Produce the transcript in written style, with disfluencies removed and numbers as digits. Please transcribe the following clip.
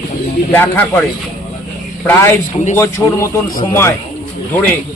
দেখা করেন। প্রায় 2 বছর মতন সময় ধরে।